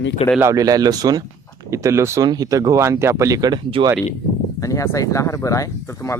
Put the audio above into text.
इकडे लावलेलं आहे लसूण, इथं लसूण, इथं गहू आणि त्या पलीकडं ज्वारी आणि ह्या साईडला हरभरा आहे. तर तुम्हाला.